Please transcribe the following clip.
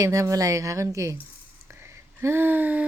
ก่งทำอะไรคะคนเก่ง